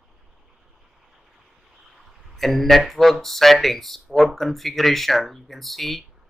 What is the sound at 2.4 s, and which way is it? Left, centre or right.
Speech, centre.